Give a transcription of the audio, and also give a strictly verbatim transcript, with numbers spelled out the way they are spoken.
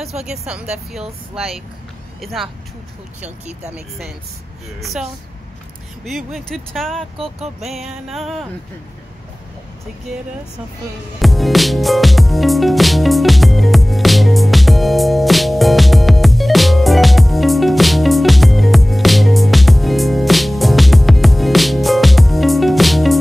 As well get something that feels like it's not too too chunky, if that makes Yeah. sense. Yeah. So we went to Taco Cabana to get us some food.